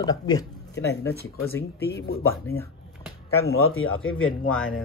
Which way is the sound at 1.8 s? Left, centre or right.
Left.